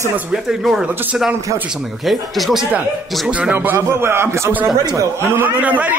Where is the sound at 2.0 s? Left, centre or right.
Centre.